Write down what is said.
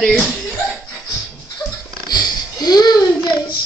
Guys.